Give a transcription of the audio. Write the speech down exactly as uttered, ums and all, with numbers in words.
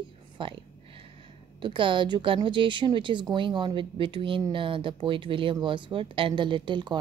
five. तो जो conversation which is going on with between the poet William Wordsworth and the little.